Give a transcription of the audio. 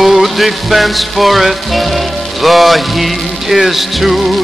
Defense for it. The heat is too.